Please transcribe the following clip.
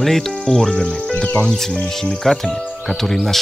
Органы дополнительными химикатами, которые наш